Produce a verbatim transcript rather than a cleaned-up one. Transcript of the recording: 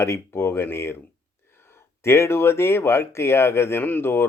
மாறிப்போக நேரும். தேடுவதே வாழ்க்கையாக தினந்தோறும்.